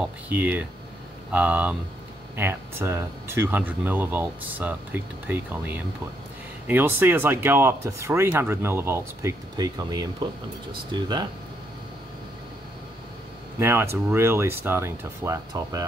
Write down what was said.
Here at 200 millivolts peak to peak on the input. And you'll see as I go up to 300 millivolts peak to peak on the input, let me just do that. Now it's really starting to flat top out.